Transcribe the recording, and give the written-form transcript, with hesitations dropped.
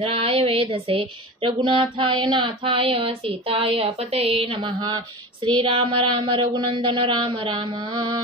वेधसे रघुनाथाय नाथाय सीताय पतये नमः. श्रीराम राम रघुनंदन राम राम.